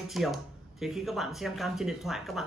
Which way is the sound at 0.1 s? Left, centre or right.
Centre.